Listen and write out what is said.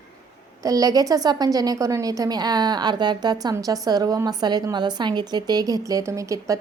तर लगेचच आपण जेणेकरून इथं मी अर्धा अर्धा चमचा सर्व मसाले तुम्हाला सांगितले ते घेतले. तुम्ही कितपत.